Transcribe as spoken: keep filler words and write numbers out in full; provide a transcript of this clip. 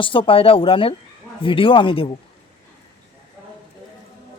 সমস্ত পায়রা উড়ানের ভিডিও আমি দেবো।